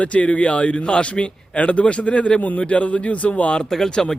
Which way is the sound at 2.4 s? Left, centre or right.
Left.